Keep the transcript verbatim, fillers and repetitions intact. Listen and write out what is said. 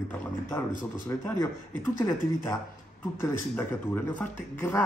Parlamentare o di sottosegretario e tutte le attività, tutte le sindacature le ho fatte gratis.